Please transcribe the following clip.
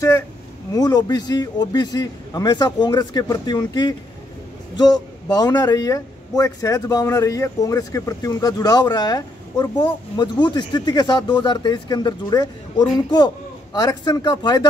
से मूल ओबीसी हमेशा कांग्रेस के प्रति उनकी जो भावना रही है वो एक सहज भावना रही है, कांग्रेस के प्रति उनका जुड़ाव रहा है और वो मजबूत स्थिति के साथ 2023 के अंदर जुड़े और उनको आरक्षण का फायदा।